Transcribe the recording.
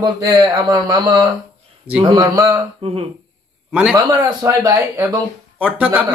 বলতে আমার মামা, আমার মা, মানে মামারা 6 ভাই এবং অর্থাৎ।